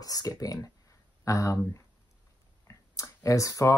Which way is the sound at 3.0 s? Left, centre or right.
Left.